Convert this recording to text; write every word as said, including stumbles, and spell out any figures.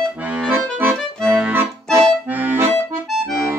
(no speech)